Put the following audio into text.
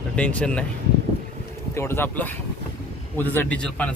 तर टेन्शन नाही. तेवढंच आपलं उद्याचा डिझेल पाण्याचं.